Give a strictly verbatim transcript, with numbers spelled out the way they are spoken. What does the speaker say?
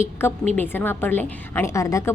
एक कप मी बेसन वापरले आणि अर्धा कप.